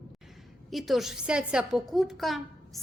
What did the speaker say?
І тож вся ця покупка.